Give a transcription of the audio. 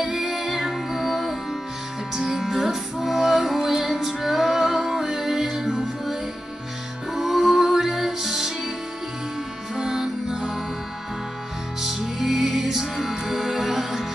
Him go? Or did the four winds blow it away? Ooh, does she even know she's a girl?